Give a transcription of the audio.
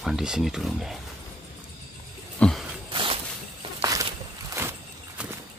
Di sini dulu nggih.